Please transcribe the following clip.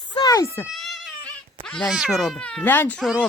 Кусайся. Глянь, що робить. Глянь, що робить.